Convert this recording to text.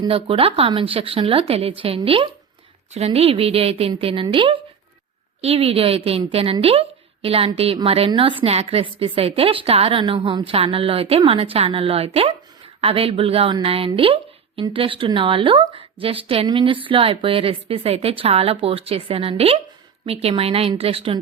కూడా కామెంట్ సెక్షన్లో తెలియచేయండి. చూడండి, ఈ వీడియో అయితే ఇంతేనండి. ఈ వీడియో అయితే ఇంతేనండి. ఇలాంటి మరెన్నో స్నాక్ రెసిపీస్ అయితే స్టార్ అను హోమ్ ఛానల్లో అయితే మన ఛానల్లో అయితే అవైలబుల్గా ఉన్నాయండి. ఇంట్రెస్ట్ ఉన్న వాళ్ళు జస్ట్ 10 మినిట్స్లో అయిపోయే రెసిపీస్ అయితే చాలా పోస్ట్ చేశానండి. మీకు ఏమైనా ఇంట్రెస్ట్ ఉంటే.